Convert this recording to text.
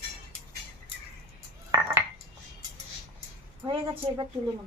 হয়ে গেছে, এবার তুলে নেব।